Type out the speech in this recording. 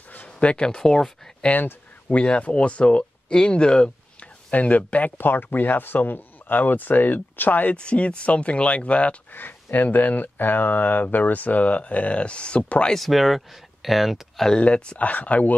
Back and forth. And we have also in the back part, we have some, I would say, child seats, something like that. And then there is a surprise there, and I will.